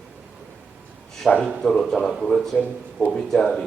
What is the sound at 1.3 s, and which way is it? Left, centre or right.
Speech, centre.